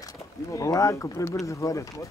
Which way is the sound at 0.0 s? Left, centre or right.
Left.